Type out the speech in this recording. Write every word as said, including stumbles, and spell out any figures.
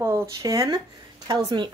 Full chin tells me